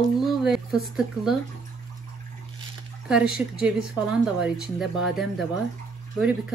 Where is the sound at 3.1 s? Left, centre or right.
Centre.